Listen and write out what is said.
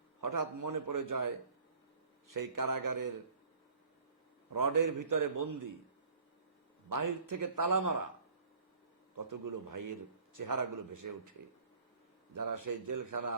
হঠাৎ মনে পড়ে যায় সেই কারাগারের রডের ভিতরে বন্দি, বাহির থেকে তালা মারা কতগুলো ভাইয়ের চেহারাগুলো ভেসে ওঠে, যারা সেই জেলখানা।